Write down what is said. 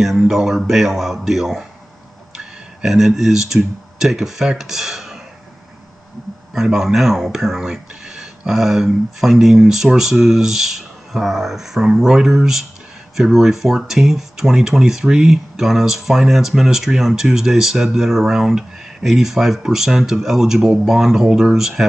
Dollar bailout deal. And it is to take effect right about now, apparently. Finding sources from Reuters, February 14th, 2023, Ghana's finance ministry on Tuesday said that around 85% of eligible bondholders have